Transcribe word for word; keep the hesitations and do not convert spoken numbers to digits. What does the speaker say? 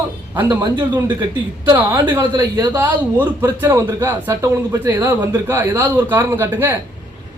அந்த மஞ்சள் துண்டு கட்டி இத்தனை ஆண்டு காலத்துல ஏதாவது ஒரு பிரச்சனை வந்திருக்கா? சட்ட ஒழுங்கு பிரச்சனை ஏதாவது வந்திருக்கா? ஏதாவது ஒரு காரணம் காட்டுங்க.